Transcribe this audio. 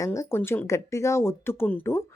కొంచెం గట్టిగా ఒత్తుకుంటూ.